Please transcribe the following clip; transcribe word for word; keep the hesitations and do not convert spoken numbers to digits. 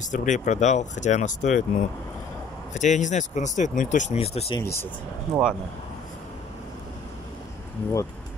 Рублей продал, хотя она стоит, ну... Хотя я не знаю, сколько она стоит, но точно не сто семьдесят. Ну ладно. Вот.